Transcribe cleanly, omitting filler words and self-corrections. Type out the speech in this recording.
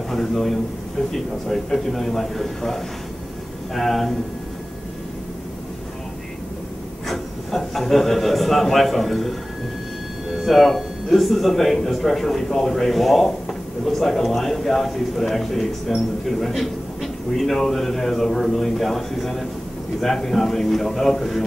500 million, 50 million light years across. And that's not my phone, is it? No. So this is a thing, a structure we call the Great Wall. It looks like a line of galaxies, but it actually extends in two dimensions. We know that it has over a million galaxies in it. Exactly how many we don't know because we